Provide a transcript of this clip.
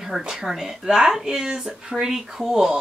Her turn it. That is pretty cool.